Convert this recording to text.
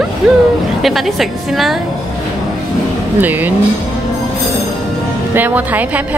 你快啲食先啦，暖。你有冇睇 Pan Pan？